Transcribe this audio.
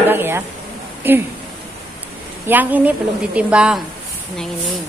Ya. Yang ini belum ditimbang. Yang ini.